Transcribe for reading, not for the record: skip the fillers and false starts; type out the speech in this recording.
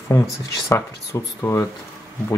Функции в часах присутствуют.